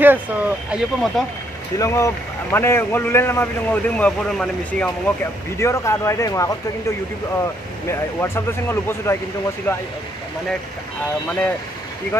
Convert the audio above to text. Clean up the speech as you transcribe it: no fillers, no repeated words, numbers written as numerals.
So, aiyopé moto. Silo ngo mane ngo lulen lama bilo ngo édík mépodun mane Mising agom ngo video do kaduai dei, ngo agotké kintu YouTube, WhatsApp dosin ngo luposuduai kintu ngo silo mane ki koi.